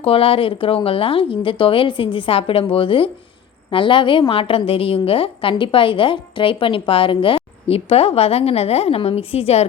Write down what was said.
கோளாறு இருக்கிறவங்கெல்லாம் இந்த துவையல் செஞ்சு சாப்பிடும்போது நல்லாவே மாற்றம் தெரியுங்க. கண்டிப்பாக இதை ட்ரை பண்ணி பாருங்கள். இப்போ வதங்கினதை நம்ம மிக்சி ஜார்.